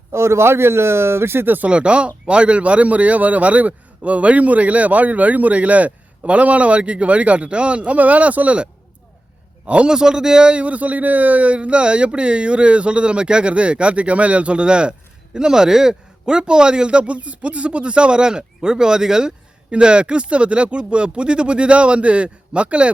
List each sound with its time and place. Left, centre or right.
0.3 s speech: right
1.6 s speech: right
9.6 s speech: right
9.9 s a man's voice: centre
19.7 s a man's voice: right